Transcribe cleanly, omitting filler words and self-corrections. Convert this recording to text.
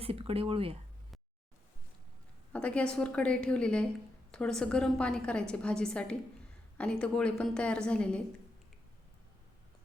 रेसिपीकडे वळूया. आता गॅसवर कढई ठेवलेली आहे. थोडंसं गरम पाणी करायचे भाजीसाठी आणि इथं गोळे पण तयार झालेले आहेत.